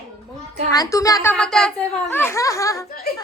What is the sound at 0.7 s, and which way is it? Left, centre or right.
A woman's voice, centre.